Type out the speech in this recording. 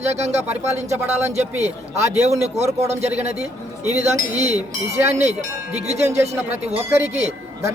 రాజకంగా పరిపాలించబడాలని చెప్పి ఆ దేవుణ్ణి కోరుకోవడం జరిగినది. ఈ విధంగా ఈ విషయాన్ని దిగ్విజయం చేసిన ప్రతి ఒక్కరికి.